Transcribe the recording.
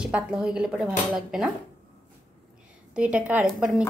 পাতলা হয়ে গেলে পরে ভালো লাগবে না। তো এটাকে আরেকবার।